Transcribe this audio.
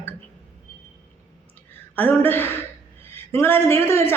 അതുകൊണ്ട് നിങ്ങളാരും ദൈവത്തെ വിചാരിച്ച്.